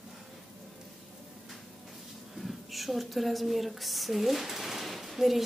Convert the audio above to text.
Шорты размер XL. На